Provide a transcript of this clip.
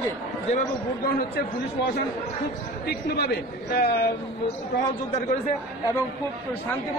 যেভাবে ভোট গ্রহণ হচ্ছে, পুলিশ প্রশাসন খুব তীক্ষ্ণভাবে টহল যোগদান করেছে এবং খুব শান্তিপূর্ণ।